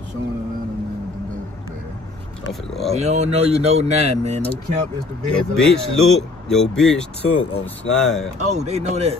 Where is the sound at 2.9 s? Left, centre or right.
Right.